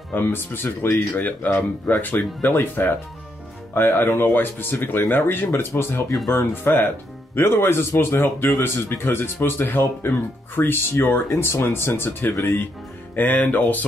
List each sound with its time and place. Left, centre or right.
0.1 s speech: left
13.1 s speech: left